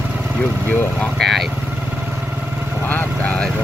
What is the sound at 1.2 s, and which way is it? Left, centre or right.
Speech, centre.